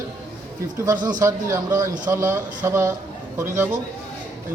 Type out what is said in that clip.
50% ছাড় দিয়ে আমরা ইনশাল্লাহ সেবা করে যাব।